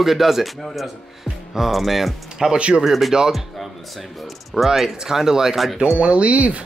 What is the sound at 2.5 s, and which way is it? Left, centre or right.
Speech, right.